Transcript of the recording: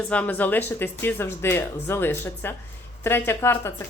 З вами залишитись, ті завжди залишаться. Третя карта — це.